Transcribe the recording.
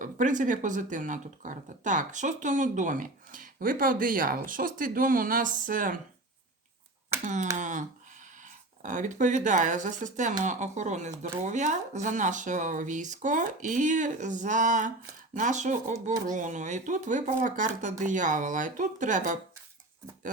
В принципі, позитивна тут карта. Так, в шостому домі випав диявол. Шостий дом у нас відповідає за систему охорони здоров'я, за наше військо і за нашу оборону. І тут випала карта диявола. І тут треба.